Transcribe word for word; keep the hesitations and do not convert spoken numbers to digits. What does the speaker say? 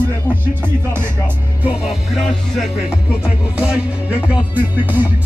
Któremu się drzwi zamyka. To mam grać, żeby do czego zajść, jak każdy z tych ludzi.